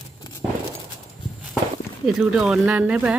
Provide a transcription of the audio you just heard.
ଏଥିରୁ ଗୋଟେ ଅନା ନେବା।